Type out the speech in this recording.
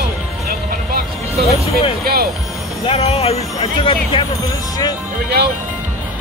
That was $100. We still got 2 minutes to go. Is that all? I took out the camera for this shit. Here we go.